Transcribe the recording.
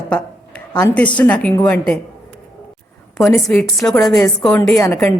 తప్ప. అంత ఇష్టం నాకు ఇంగువ అంటే. పోనీ స్వీట్స్లో కూడా వేసుకోండి అనకండి.